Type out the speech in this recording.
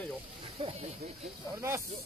頑張ります。